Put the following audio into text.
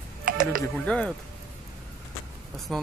Люди гуляют. В основном.